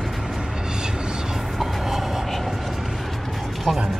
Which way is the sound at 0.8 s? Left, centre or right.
Centre.